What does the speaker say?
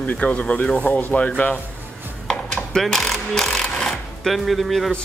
Because of a little holes like that. 10 millimeters.